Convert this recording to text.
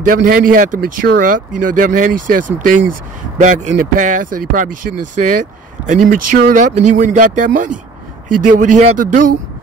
Devin Haney had to mature up. You know, Devin Haney said some things back in the past that he probably shouldn't have said. And he matured up and he went and got that money. He did what he had to do.